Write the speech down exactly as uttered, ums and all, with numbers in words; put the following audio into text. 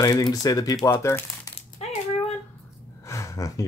Anything to say to the people out there? Hi, everyone.